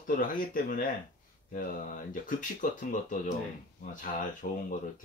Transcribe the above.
하기 때문에 이제 급식 같은 것도 좀 잘 좋은 거를.